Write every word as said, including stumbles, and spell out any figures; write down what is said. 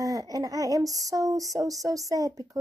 Uh, and I am so, so, so sad because.